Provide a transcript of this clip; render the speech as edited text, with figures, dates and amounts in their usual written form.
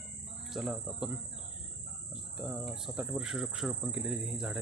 चला आता आपण आता 7-8 वर्ष वृक्षारोपण केलेली ही झाडं.